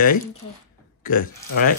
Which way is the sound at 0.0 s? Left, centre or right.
Centre.